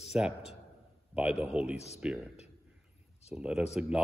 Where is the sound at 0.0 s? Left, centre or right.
Centre.